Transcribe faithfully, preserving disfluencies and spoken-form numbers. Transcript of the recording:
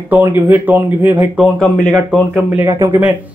Tone give tone give भाई tone कब मिलेगा, टोन कब मिलेगा, क्योंकि मैं।